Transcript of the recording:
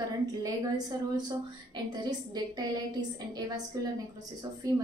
Current leg ulcer also, and there is dactylitis and avascular necrosis of femur.